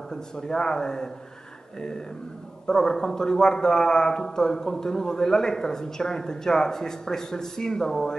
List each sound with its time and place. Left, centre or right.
0.1 s speech: centre